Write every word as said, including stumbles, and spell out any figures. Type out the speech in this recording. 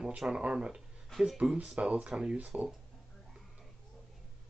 While trying to arm it. His boom spell is kinda useful.